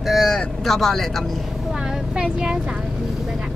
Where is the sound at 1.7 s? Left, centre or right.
Centre.